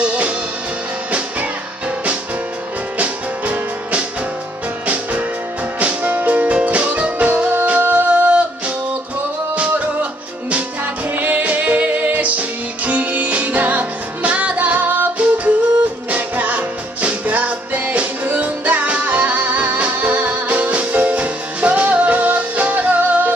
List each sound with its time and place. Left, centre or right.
0.0 s music: right
3.0 s music: right
11.1 s music: right